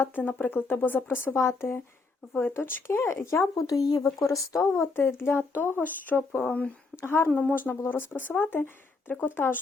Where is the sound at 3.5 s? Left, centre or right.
Left.